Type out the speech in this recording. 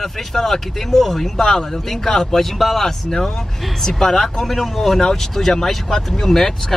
Na frente fala, ó, aqui tem morro, embala, não tem carro, pode embalar, senão se parar a Kombi no morro na altitude a mais de 4 mil metros, cara,